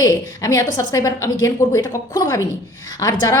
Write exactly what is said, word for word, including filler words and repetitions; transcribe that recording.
আমি এত সাবস্ক্রাইবার আমি গেন করবো, এটা কখনো ভাবিনি। আর যারা